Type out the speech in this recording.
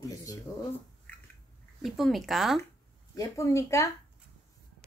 해주시고. 이쁩니까? 예쁩니까?